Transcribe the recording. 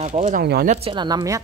Có cái dòng nhỏ nhất sẽ là 5 m.